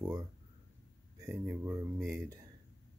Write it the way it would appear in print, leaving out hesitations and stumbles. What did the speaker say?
Before penny were made.